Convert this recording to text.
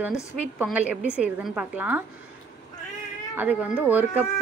வந்து ஸ்வீட் பொங்கல் எப்படி செய்கிறதுன்னு பார்க்கலாம். அதுக்கு வந்து 1 கப்.